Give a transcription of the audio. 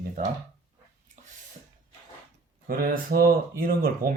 그래서 이런 걸 보면.